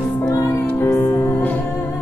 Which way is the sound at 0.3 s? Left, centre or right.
Left.